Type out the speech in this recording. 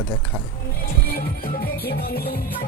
দেখায়।